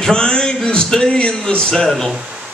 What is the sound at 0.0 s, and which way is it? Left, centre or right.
Speech, centre.